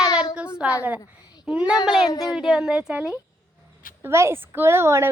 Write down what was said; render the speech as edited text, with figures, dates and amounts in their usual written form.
എല്ലാവർക്കും സ്വാഗതം. ഇന്ന് നമ്മൾ എന്ത് വീഡിയോ എന്ന് വെച്ചാൽ ഇവ സ്കൂളിൽ പോണ.